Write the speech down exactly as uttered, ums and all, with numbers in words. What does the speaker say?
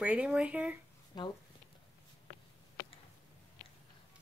Braiding my hair? Nope.